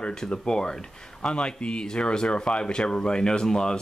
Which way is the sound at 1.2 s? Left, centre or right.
Left.